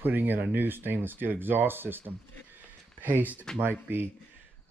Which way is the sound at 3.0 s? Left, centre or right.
Right.